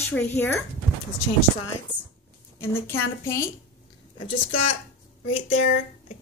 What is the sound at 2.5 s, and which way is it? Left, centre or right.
Speech, centre.